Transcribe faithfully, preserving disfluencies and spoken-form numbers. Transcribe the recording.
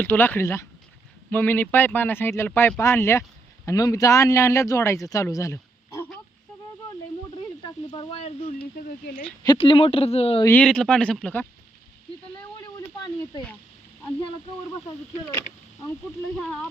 तो लाकडीला मम्मीने पाईप आणायला सांगितलेलं, पाईप आणल्या आणि मम्मीचं आणल्या आणल्या जोडायचं चालू झालं. हो, सगळं जोडलंय. मोटर हिरीत टाकली, पार वायर जोडली, सगळं केलंय. हिथली मोटर, विहिरीतलं पाणी संपलं का? तिथं लय ओले ओले पाणी येतं या आणि ह्याला कवर बसायचं खेळ आणि कुठलं ह्या.